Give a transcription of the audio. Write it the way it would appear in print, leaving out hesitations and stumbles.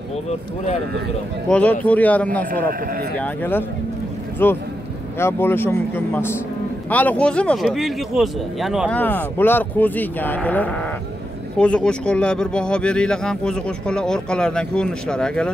Bozor 4,5 dan so'rayapti. Bozor 4,5 dan so'rab turibdi ekan akalar. Zo'r. Gap bo'lishi mumkin emas. Hali qo'zimi bu? Shu yilgi qo'zi, yanvar qo'zisi. Bular qo'zi ekan akalar. Qo'zi qo'chqorlar bir baho beringlar, qan qo'zi qo'chqorlar orqalaridan ko'rinishlari akalar.